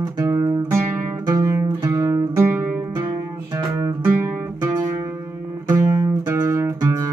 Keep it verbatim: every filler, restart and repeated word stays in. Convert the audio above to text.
(no speech)